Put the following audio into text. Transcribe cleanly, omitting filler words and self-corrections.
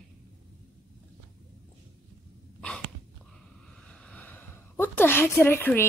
What the heck did I create?